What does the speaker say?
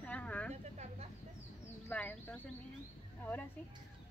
Ajá. Ya te tardaste. Vaya, entonces miren, ahora sí.